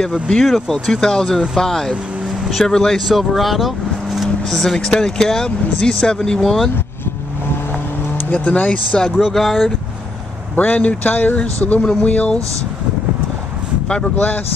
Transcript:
We have a beautiful 2005 Chevrolet Silverado. This is an extended cab, Z71. You got the nice grill guard, brand new tires, aluminum wheels, fiberglass.